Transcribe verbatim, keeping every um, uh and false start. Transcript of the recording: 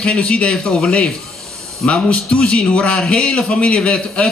Genocide heeft overleefd, maar moest toezien hoe haar hele familie werd.